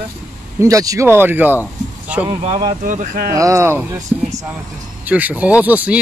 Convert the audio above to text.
你们家几个娃娃？这个？咱们娃娃多得很，啊，就是那啥嘛，就是好好做生意。